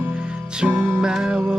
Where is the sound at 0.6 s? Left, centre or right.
Right.